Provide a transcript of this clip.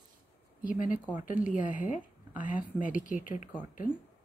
ये मैंने कॉटन लिया है, I have medicated cotton.